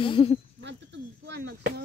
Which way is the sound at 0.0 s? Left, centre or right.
Left.